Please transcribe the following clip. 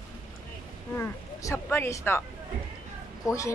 うん、さっぱりしたコーヒー。